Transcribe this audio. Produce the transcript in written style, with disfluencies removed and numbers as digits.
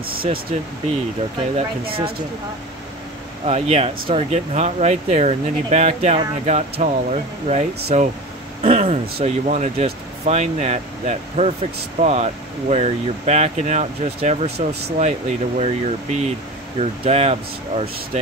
Consistent bead, okay? Like that right consistent. There, yeah, it started getting hot right there, and then he backed out and it got taller, right? So, so you want to just find that perfect spot where you're backing out just ever so slightly to where your bead, your dabs are staying.